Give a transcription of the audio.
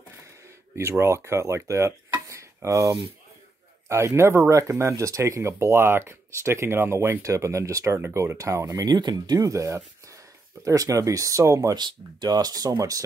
These were all cut like that. I never recommend just taking a block, sticking it on the wingtip, and then just starting to go to town. I mean, you can do that, but there's going to be so much dust, so much.